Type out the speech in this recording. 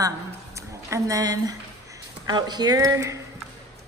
And then out here,